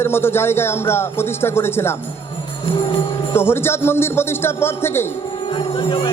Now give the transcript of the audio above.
মতো জায়গায় আমরা প্রতিষ্ঠা করেছিলাম। তো হরিচাঁদ মন্দির প্রতিষ্ঠার পর থেকেই।